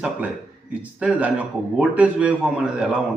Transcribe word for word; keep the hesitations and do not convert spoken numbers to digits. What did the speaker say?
Supply ఇస్తే దాని యొక్క voltage wave form అనేది ఎలా ఉంటుంది.